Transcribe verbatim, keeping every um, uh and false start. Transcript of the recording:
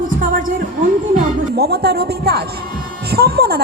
কুচকাওয়াজের অন্তিমে অগ্রসর মমতা রবি দাস সম্মাননা।